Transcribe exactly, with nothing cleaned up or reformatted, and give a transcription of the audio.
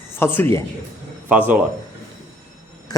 Fasulye. Fazola.